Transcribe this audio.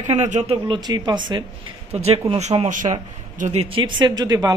এখানে যতগুলো চিপ আছে, তো যে কোনো সমস্যা যদি চিপসেট যদি ভালো।